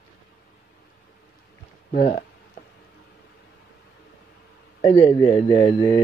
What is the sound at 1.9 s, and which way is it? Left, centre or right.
Speech, left.